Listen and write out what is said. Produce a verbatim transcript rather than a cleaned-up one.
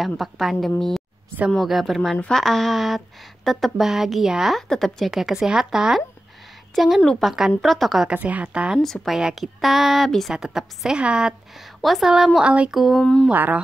Dampak pandemi. Semoga bermanfaat. Tetap bahagia, tetap jaga kesehatan. Jangan lupakan protokol kesehatan supaya kita bisa tetap sehat. Wassalamualaikum warahmatullahi.